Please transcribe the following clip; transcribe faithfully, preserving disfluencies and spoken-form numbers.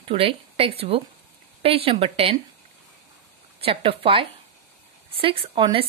Today, textbook, page number ten, chapter five, Six Honest.